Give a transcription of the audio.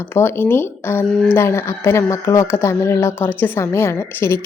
അപ്പോൾ ഇനി എന്താണ് അപ്പനും മക്കളും ഒക്കെ തമ്മിലുള്ള കുറച്ച് സമയമാണ്. ശരിക്കും.